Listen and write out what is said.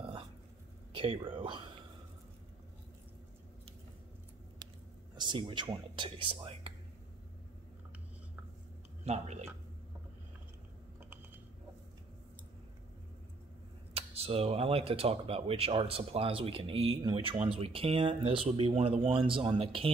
Karo. Let's see which one it tastes like. Not really. So I like to talk about which art supplies we can eat and which ones we can't. And this would be one of the ones on the can.